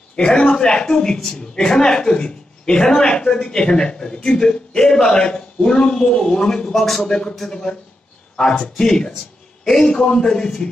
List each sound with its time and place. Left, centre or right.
0.1 s a woman's voice: left
6.7 s speech: centre
7.1 s a woman's voice: left